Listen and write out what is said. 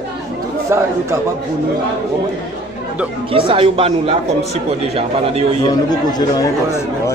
Tout sa yo kapab pou nou la, ou konprann? Donk, kisa yo ba nou la kòm sipò deja, an palan de OIM? Non, nou poko jwenn anyen kòm sipò.